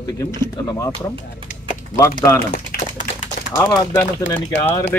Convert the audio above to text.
എന്ന് മാത്രം വാഗ്ദാനം. ആ വാഗ്ദാനത്തിന് എനിക്ക് ആരുടെ